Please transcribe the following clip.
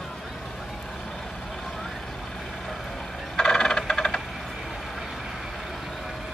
(no speech)